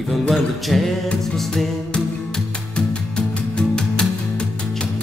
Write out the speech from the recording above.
Even when the chance was slim.